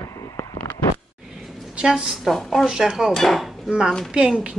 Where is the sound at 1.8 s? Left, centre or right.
Right.